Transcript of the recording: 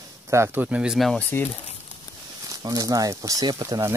Так, тут ми візьмемо сіль. Ну, не знаю, посипати на